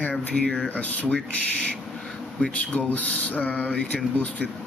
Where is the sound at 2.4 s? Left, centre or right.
Left.